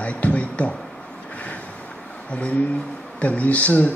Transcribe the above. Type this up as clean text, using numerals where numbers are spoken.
来推动。我们等于是。